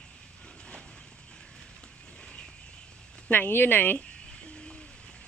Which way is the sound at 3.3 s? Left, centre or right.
Left.